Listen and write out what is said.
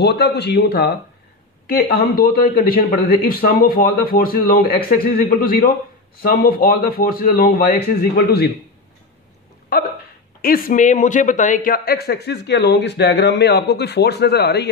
होता कुछ यूं था कि हम दो तरह की कंडीशन पढ़ते थे, if sum of all the forces along x axis equal to 0, sum of all the forces along y axis equal to 0। अब इसमें मुझे बताएं, क्या एक्स एक्सिस के अलोंग इस डायग्राम में आपको कोई फोर्स नजर आ रही है?